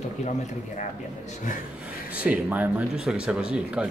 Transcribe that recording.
Km di rabbia adesso. Sì, ma è giusto che sia così, il calcio.